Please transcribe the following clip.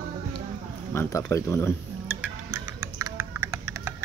Mantap kali teman-teman.